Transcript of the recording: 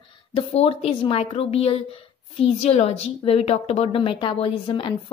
The fourth is microbial physiology, where we talked about the metabolism and